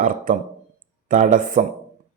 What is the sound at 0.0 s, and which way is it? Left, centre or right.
A man's voice, right.